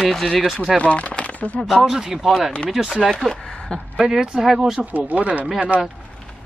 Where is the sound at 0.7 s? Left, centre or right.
Left.